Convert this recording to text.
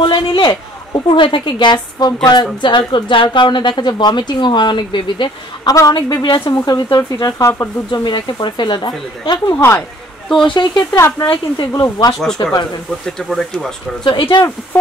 কোলে নিলে উপর হয়ে থাকে, গ্যাস ফর্ম করা, যার কারণে দেখা যায় ভমিটিংও হয় অনেক বেবিদের। আবার অনেক বেবির আছে মুখের ভিতর ফিডার খাওয়ার পর দুধ জমিয়ে রাখে, পরে ফেলে দেয়, এরকম হয়। তো সেই ক্ষেত্রে আপনারা কিন্তু এগুলো ওয়াশ করতে পারবেন, প্রত্যেকটা প্রোডাক্টই ওয়াশ করা। তো এটার।